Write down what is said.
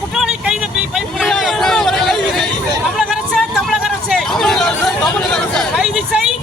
குற்றவாளி கைது. தமிழக அரசு, தமிழக அரசு, கைது செய்.